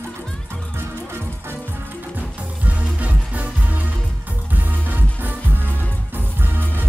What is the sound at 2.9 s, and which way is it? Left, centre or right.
Music, right.